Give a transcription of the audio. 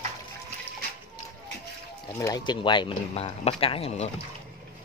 Để mình lấy chân quay mình mà bắt cá nha mọi người.